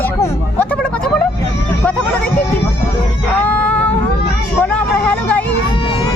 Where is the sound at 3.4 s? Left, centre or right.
Centre.